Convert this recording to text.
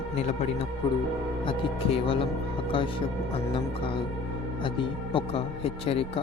నిలబడినప్పుడు అది కేవలం ఆకాశపు అందం కాదు, అది ఒక హెచ్చరిక.